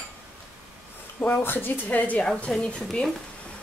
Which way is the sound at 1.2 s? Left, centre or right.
Left.